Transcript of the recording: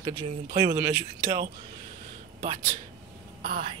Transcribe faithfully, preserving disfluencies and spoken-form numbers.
Packaging and play with them, as you can tell. But I.